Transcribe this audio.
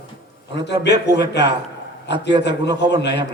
আমরা তো বেকুব একটা, আত্মীয়তার কোনো খবর নাই আমরা।